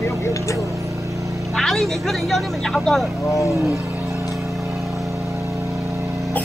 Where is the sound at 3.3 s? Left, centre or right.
Left.